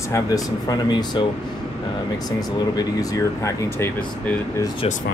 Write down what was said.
Have this in front of me, so it makes things a little bit easier. Packing tape is just fine.